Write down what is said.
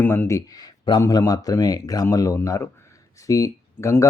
మంది బ్రాహ్మణులు మాత్రమే గ్రామంలో ఉన్నారు. శ్రీ గంగా.